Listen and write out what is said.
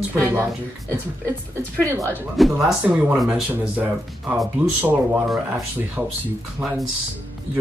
It's pretty logic. It's pretty logical. The last thing we want to mention is that blue solar water actually helps you cleanse